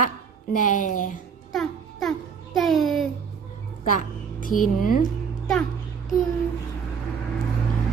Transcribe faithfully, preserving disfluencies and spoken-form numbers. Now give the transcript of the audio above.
แหน่ ตะตะเต กะถิน ตะติง